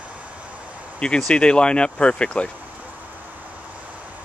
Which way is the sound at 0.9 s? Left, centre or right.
Centre.